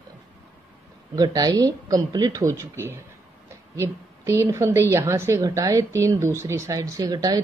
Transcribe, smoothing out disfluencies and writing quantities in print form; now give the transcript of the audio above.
घटाई कंप्लीट हो चुकी है। ये 3 फंदे यहाँ से घटाए, 3 दूसरी साइड से घटाए,